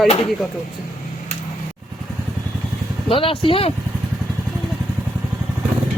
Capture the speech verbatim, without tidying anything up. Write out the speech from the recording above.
বাড়িতে গিয়ে কথা হচ্ছে। দাদা আসি, হ্যাঁ।